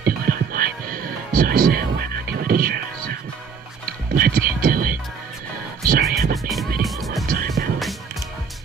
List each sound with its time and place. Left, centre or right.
0.0 s music: right
4.1 s a sound: right
5.9 s music: right
6.3 s music: centre
7.2 s music: right